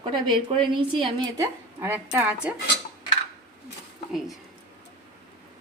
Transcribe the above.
কটা বের করে নিয়েছি আমি এতে, আর একটা আছে এই।